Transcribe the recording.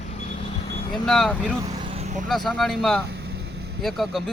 એમના વિરુદ્ધ કોટડા સાંગાણીમાં એક ગંભીર.